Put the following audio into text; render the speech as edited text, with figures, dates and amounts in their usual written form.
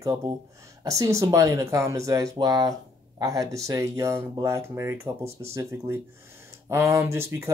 Couple. I seen somebody in the comments ask why I had to say young black married couple specifically. Just because.